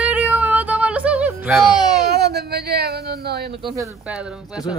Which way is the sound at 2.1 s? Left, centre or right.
Right.